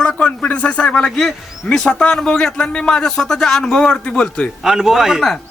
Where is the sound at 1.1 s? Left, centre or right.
Centre.